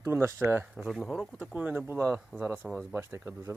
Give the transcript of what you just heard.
Туна ще жодного року такою не була. Зараз вона, ось бачите, яка дуже.